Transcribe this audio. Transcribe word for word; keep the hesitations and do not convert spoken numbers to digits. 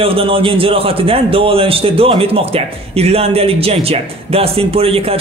Oyog'idan olgan jarohatidan davolanishda davom etmoqda. Irlandiyalik jangchi Dastin Porega qarshi.